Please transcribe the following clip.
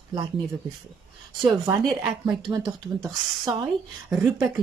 like never before. So wanneer ek my 2020 saai, roep ek.